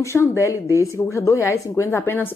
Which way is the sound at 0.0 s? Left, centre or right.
Left.